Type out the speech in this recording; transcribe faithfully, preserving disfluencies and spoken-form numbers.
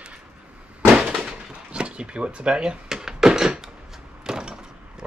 Just to keep your wits about you.